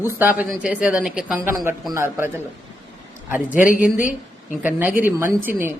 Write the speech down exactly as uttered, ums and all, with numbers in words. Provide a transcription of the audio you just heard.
భూస్థాపితం చేసేదానికి కంకణం కట్టుకున్నారు ప్రజలు. అది జరిగింది. ఇంకా నగిరి మంచిని.